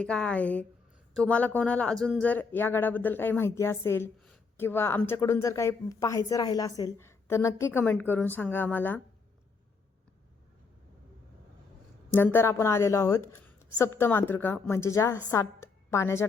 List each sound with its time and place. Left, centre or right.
0.0 s speech: centre
12.1 s a woman's voice: centre